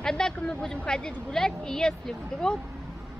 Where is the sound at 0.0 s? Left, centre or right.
Centre.